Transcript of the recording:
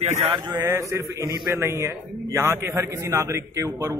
अत्याचार जो है सिर्फ इन्हीं पे नहीं है, यहाँ के हर किसी नागरिक के ऊपर।